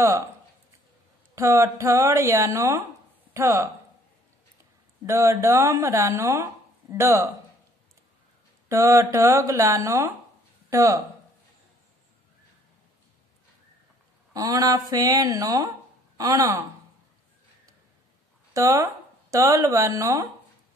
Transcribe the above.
ઠ ઠળિયાનો ઠ, ડ ડમરાનો ડ, ઢ ઢગલાનો ઢ, અણા ફેણનો અણ, ત તલવારનો.